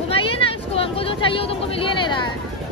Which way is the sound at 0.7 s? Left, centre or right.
Centre.